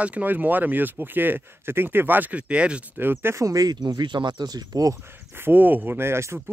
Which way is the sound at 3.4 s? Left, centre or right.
Right.